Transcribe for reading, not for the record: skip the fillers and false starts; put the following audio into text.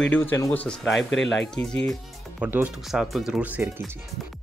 Video channel को subscribe करें, like कीजिए और दोस्तों के साथ तो ज़रूर शेयर कीजिए।